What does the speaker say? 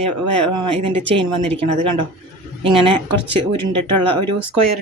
ഇതിന്റെ ചെയിൻ വന്നിരിക്കുന്നത് കണ്ടോ, ഇങ്ങനെ കുറച്ച് ഉരുണ്ടിട്ടുള്ള ഒരു സ്ക്വയർ.